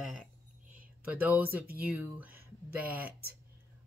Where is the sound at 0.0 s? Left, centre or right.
Centre.